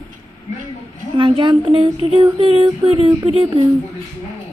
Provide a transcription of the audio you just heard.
And I'm jumping doo doo doo doo doo doo doo.